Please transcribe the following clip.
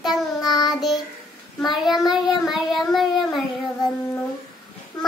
തങ്ങാതെ മഴ മഴ മഴ മഴ മഴ വന്നു.